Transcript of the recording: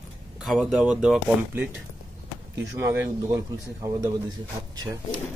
খাবার দাবার দেওয়া কমপ্লিট। কিছু আগে দোকান খুলছে, খাবার দাবার দিয়েছে, খাচ্ছে।